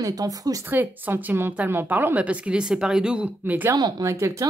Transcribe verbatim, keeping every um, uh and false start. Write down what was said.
Étant frustré sentimentalement parlant, bah parce qu'il est séparé de vous. Mais clairement, on a quelqu'un